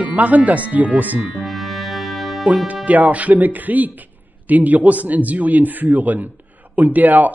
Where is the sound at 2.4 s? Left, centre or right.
Right.